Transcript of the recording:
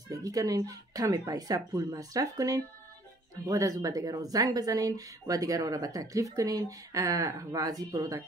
رسیدگی کنین، کم پیسه پول مصرف کنین، بعد از او به دیگران زنگ بزنین و دیگران را به تکلیف کنین و از این product.